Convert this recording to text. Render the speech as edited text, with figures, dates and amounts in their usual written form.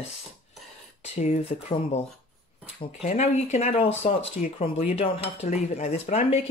To the crumble. Okay, now you can add all sorts to your crumble. You don't have to leave it like this, but I'm making